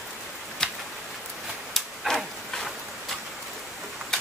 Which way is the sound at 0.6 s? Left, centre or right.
Centre.